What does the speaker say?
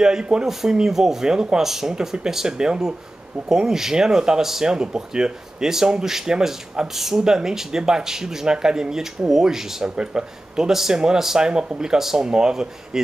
E aí, quando eu fui me envolvendo com o assunto, eu fui percebendo o quão ingênuo eu estava sendo, porque esse é um dos temas absurdamente debatidos na academia, tipo hoje, sabe? Toda semana sai uma publicação nova.